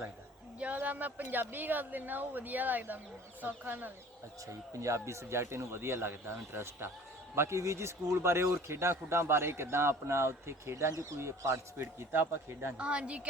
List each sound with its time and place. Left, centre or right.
0.6 s speech: right
4.8 s speech: right
12.7 s speech: centre